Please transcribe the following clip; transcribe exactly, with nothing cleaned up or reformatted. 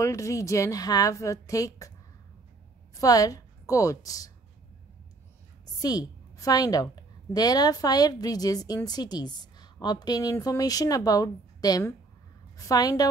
Region have a thick fur coats. C. Find out. There are fire bridges in cities. Obtain information about them. Find out.